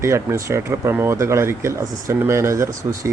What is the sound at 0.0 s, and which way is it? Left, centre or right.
Speech, right.